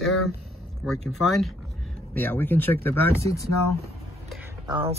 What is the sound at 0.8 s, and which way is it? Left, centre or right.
Speech, centre.